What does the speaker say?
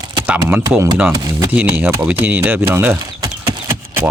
ตำมันฟงพี่น้องนี่วิธีนี้ครับเอาวิธีนี้เด้อพี่น้องเด้อ